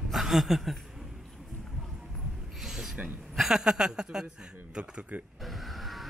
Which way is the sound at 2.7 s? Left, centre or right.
Centre.